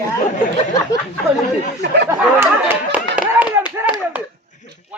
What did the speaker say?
Serani.